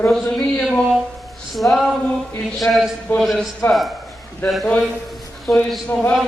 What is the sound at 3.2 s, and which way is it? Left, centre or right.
Speech, centre.